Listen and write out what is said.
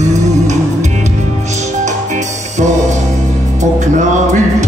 Już pod oknami.